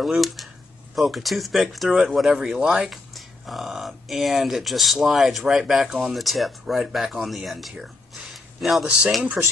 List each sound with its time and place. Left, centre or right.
0.0 s speech: centre
8.2 s a sound: centre
9.4 s speech: centre